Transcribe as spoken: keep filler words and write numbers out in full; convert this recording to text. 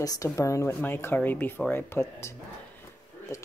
This to burn with my curry before I put the